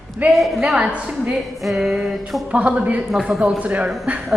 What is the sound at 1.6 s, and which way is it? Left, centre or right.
A woman's voice, centre.